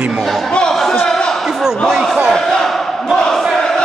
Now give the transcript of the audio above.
Anymore. Just give her a week off.